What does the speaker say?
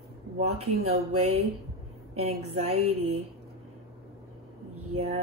Walking away, anxiety.